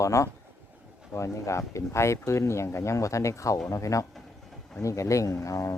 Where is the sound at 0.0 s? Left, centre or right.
Left.